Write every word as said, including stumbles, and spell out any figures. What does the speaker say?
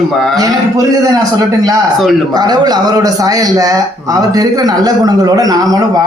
எனக்கு புரிஞ்சதை நான் சொல்லட்டுங்களா? சொல்லுமா. கடவுள் அவரோட சாயல்ல அவர்கிட்ட இருக்கிற நல்ல குணங்களோட நாமளும்.